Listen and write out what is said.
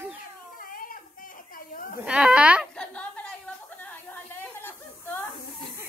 Ajá. No me la iba porque yo jalé, me la asustó.